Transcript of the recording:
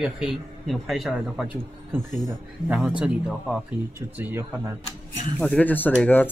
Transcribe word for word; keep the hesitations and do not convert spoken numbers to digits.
越黑，那个拍下来的话就更黑了。然后这里的话可以就直接换到，哦，这个就是那个。